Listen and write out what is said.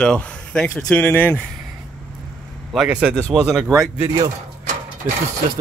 So thanks for tuning in. Like I said, this wasn't a gripe video. This is just